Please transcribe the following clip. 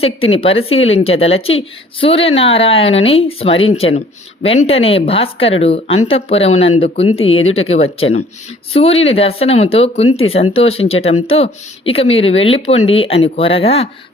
శక్తిని పరిశీలించదలచి సూర్యనారాయణుని స్మరించెను. వెంటనే భాస్కరుడు అంతఃపురమునందు కుంతి ఎదుటకి వచ్చెను. సూర్యుని దర్శనముతో కుంతి సంతోషించటంతో ఇక మీరు వెళ్ళిపోండి అని కోరగా,